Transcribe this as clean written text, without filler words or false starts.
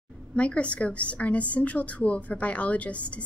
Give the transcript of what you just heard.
Microscopes are an essential tool for biologists to